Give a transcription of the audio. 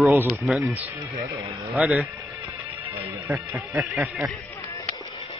Rolls with mittens. Where's the other one, I do. Oh, you got.